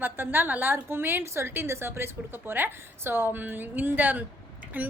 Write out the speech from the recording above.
தந்தால் நல்லா இருக்குமேன்னு சொல்லிட்டு இந்த சர்ப்ரைஸ் கொடுக்க போகிறேன். ஸோ இந்த